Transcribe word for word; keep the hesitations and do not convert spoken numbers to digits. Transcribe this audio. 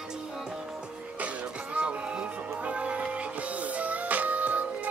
Не, я бы сначала уткнулся, потом.